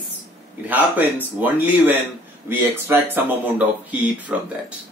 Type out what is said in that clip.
It happens only when we extract some amount of heat from that.